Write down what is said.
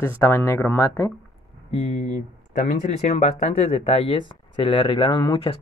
Estaba en negro mate y también se le hicieron bastantes detalles, se le arreglaron muchas.